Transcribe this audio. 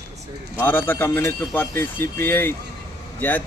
భారత communist party CPI జాతీయ.